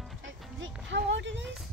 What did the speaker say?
How old are these?